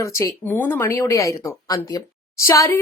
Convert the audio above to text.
പുലർച്ചെ 3 മണിയോടെയായിരുന്നു അന്ത്യം. ശാരീരിക.